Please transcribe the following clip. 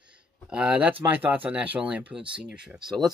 That's my thoughts on National Lampoon's Senior Trip. So let's